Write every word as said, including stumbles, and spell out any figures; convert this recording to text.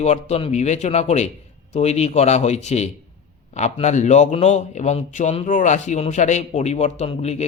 পরিবর্তন বিবেচনা করে তৈরি করা হয়েছে। আপনার লগ্ন এবং চন্দ্র রাশি অনুসারে পরিবর্তনগুলিকে।